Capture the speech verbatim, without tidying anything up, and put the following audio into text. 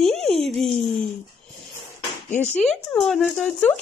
Baby. Je ziet gewoon zo.